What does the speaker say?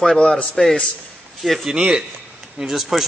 Quite a lot of space if you need it. You just push